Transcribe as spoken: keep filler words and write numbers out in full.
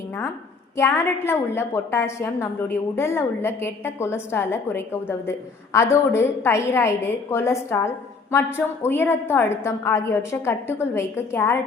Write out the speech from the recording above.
கேரட்டில் உள்ள பொட்டாசியம் நம்மளுடைய உடலில் உள்ள கெட்ட கொலஸ்ட்ராலை குறைக்க உதவுது. அதோடு தைராய்டு, கொலஸ்ட்ரால் மற்றும் உயர் ரத்த அழுத்தம் ஆகியவற்றை கட்டுக்குள் வைக்க கேரட்.